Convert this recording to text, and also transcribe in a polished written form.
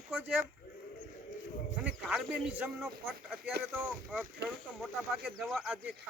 Mancozeb અને કાર્બેનિઝમનો પટ અત્યારે તો ખેડૂતો મોટાભાગે દવા આજે.